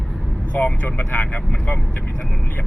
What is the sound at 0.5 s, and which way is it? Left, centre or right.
Speech, left.